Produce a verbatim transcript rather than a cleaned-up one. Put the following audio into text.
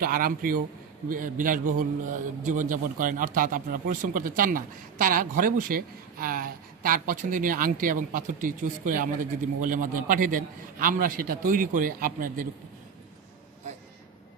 আরামপ্রিয় B- বিলাসবহুল আহ, জীবনযাপন করেন, অর্থাৎ আপনারা পরিশ্রম করতে চান না, তারা ঘরে বসে আহ, তার পছন্দনীয় আংটি এবং পাথরটি চুজ করে আমাদের যদি মোবাইলের মাধ্যমে পাঠিয়ে দেন, আমরা সেটা তৈরি করে আপনাদের।